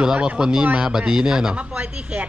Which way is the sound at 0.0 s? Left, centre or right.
Right.